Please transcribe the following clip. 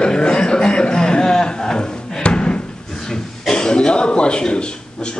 Then the other question is, Mr.